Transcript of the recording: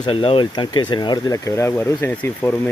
Al lado del tanque de senador de la Quebrada Guarús, en este informe.